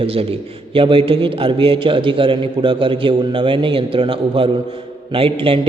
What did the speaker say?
झाली. या बैठकीत आरबीआयच्या अधिकाऱ्यांनी पुढाकार घेऊन नव्याने यंत्रणा उभारून नाईट लँडिंग.